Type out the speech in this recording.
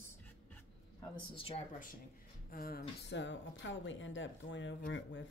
How this is dry brushing. So I'll probably end up going over it with